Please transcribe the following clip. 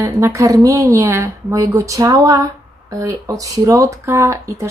Nakarmienie mojego ciała od środka i też